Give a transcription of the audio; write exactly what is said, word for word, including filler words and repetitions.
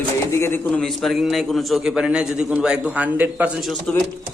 ভাই, এদিকে এদিকে কোনো মিসমার্কিং নাই, কোনো চোখে পানি নাই। যদি কোনো একদম হান্ড্রেড পার্সেন্ট সুস্থ বিট।